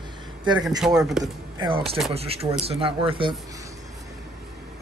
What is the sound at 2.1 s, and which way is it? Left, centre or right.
Speech, centre.